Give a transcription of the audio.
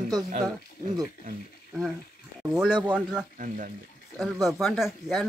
ಉಂದು ಓಲೆ ಪೋಂಟ್ಲ ಸ್ವಲ್ಪ ಪಂಟ.